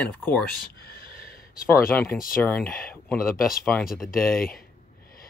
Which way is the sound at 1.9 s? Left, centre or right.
Centre.